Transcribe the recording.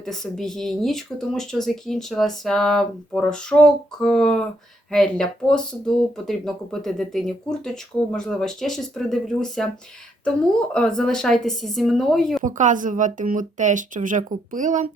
Собі гігієнічку, тому що закінчилася, порошок, гель для посуду, потрібно купити дитині курточку, можливо, ще щось придивлюся. Тому залишайтеся зі мною. Показуватиму те, що вже купила.